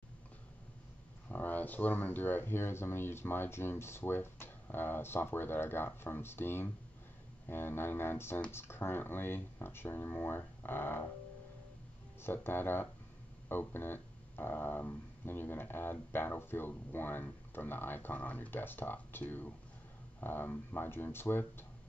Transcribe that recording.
Alright, so what I'm going to do right here is I'm going to use MyDream Swift software that I got from Steam, and 99 cents currently, not sure anymore. Set that up, open it, then you're going to add Battlefield 1 from the icon on your desktop to MyDream Swift.